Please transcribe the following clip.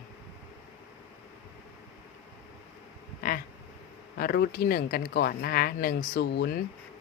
อ่ะ มารูดที่1กันก่อนนะคะ10